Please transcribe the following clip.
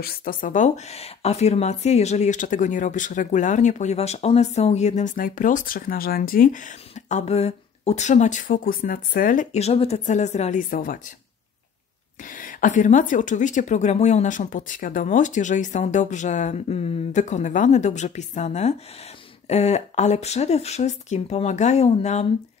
Stosował afirmacje, jeżeli jeszcze tego nie robisz regularnie, ponieważ one są jednym z najprostszych narzędzi, aby utrzymać fokus na cel i żeby te cele zrealizować. Afirmacje oczywiście programują naszą podświadomość, jeżeli są dobrze wykonywane, dobrze pisane, ale przede wszystkim pomagają nam